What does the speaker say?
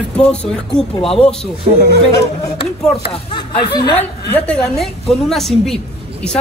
Esposo, es cupo, baboso. Pero no importa, al final ya te gané con una sin beat. ¿Y sabes?